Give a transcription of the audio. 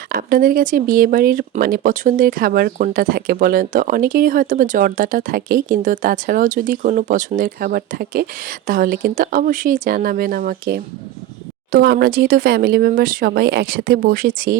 আপনাদের কাছে বিয়েবাড়ির মানে পছন্দের খাবার কোনটা থাকে বলেন তো? অনেকেরই হয়তো বা জর্দাটা থাকে, কিন্তু তাছাড়াও যদি কোনো পছন্দের খাবার থাকে তাহলে কিন্তু অবশ্যই জানাবেন আমাকে। তো আমরা যেহেতু ফ্যামিলি মেম্বার সবাই একসাথে বসেছি,